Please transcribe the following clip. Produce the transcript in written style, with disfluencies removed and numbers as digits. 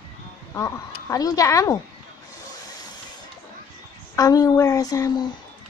Oh, how do you get ammo? I mean, where is ammo?